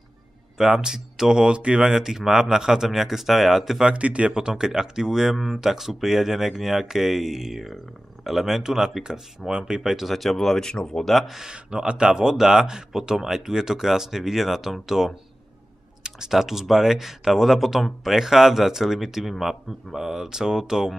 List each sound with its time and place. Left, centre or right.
0.6 s speech: centre
1.5 s speech: right; by 3.8 s centre
3.8 s speech: right
4.3 s speech: right
5.3 s speech: centre; by 9.8 s right
9.8 s speech: centre
10.1 s speech: centre
10.6 s speech: left
11.4 s speech: right
16.3 s speech: centre